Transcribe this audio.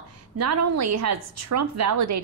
Not only has Trump validated